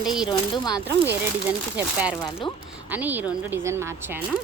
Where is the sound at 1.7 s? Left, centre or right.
Centre.